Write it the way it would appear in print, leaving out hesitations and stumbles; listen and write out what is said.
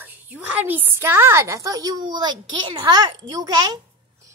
You had me scared. I thought you were, like, getting hurt. You okay?